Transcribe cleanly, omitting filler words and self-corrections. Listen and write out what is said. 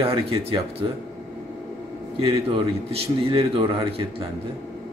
Hareket yaptı. Geri doğru gitti. Şimdi ileri doğru hareketlendi.